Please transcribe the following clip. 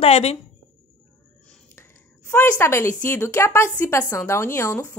Foi estabelecido que a participação da União no